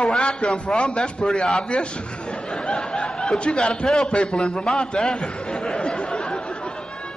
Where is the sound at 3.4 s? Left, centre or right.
Left.